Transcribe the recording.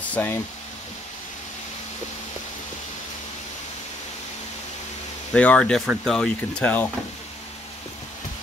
Same. They are different though, you can tell.